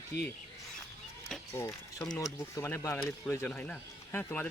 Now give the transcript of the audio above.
কি? ও, সব নোটবুক তো মানে বাঙালির প্রয়োজন হয় না? হ্যাঁ, তোমাদের।